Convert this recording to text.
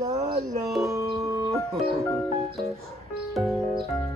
Lolo.